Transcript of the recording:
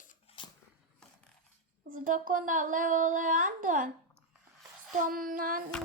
В дракона Лео Леандра.